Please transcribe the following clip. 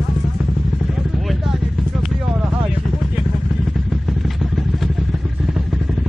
Nu te Dane, cu căprioara, hai. E bun de copii.